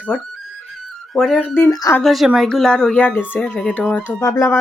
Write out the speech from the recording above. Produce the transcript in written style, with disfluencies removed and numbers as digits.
পরের দিন আগর সেমাইগুলা রইয়া গেছে প্যাকেটো, তো ভাবলাম।